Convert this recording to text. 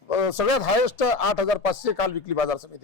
सगळ्यात हायेस्ट 8500 काल विकली बाजार समिती.